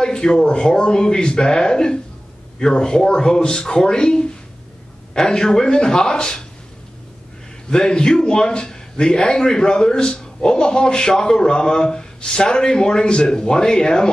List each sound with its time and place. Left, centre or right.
0.0 s a man's voice: centre
7.7 s a man's voice: centre